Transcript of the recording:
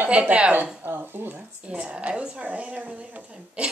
Then, no. Oh, ooh, that's Yeah, it was hard. I had a really hard time.